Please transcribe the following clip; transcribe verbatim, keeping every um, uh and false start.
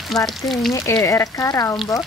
വറുത്ത് കഴിഞ്ഞ് ഇറക്കാറാവുമ്പോൾ.